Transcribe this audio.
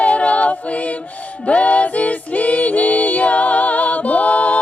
Серафим, без істління.